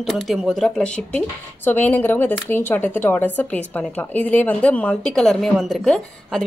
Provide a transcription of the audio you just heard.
99 ரூபா plus shipping. So வேணுங்கிறவங்க இதை ஸ்க்ரீன்ஷாட் எடுத்துகிட்டு ஆர்டர்ஸை ப்ளேஸ் பண்ணிக்கலாம். இதிலே வந்து மல்டி கலருமே வந்திருக்கு. அது.